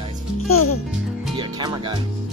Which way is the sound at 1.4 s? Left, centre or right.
Centre.